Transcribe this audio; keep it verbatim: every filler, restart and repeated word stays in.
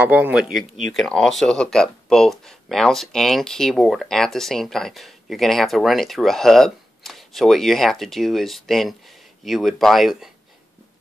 Problem, what you, you can also hook up both mouse and keyboard at the same time. You're gonna have to run it through a hub. So what you have to do is then you would buy.